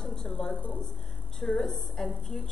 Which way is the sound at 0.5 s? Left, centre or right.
Left.